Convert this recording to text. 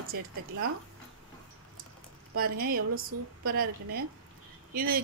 எடுத்துக்கலாம். பாருங்கள் எவ்வளோ சூப்பராக இருக்குன்னு. இது.